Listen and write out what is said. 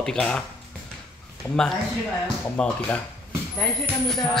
어디가? 엄마. 난실 가요. 엄마 어디가? 난실 갑니다.